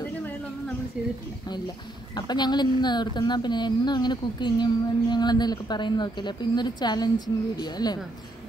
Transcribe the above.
ഇതിന് മേളിലൊന്നും നമ്മൾ ചെയ്തിട്ടില്ല. ഇല്ല. അപ്പം ഞങ്ങൾ ഇന്ന് ഓർത്തുന്ന പിന്നെ എന്നും ഇങ്ങനെ കുക്കിങ്ങും ഞങ്ങൾ എന്തെങ്കിലുമൊക്കെ പറയുന്നതൊക്കെ അല്ലേ. അപ്പം ഇന്നൊരു ചാലഞ്ചിങ് വീഡിയോ അല്ലേ.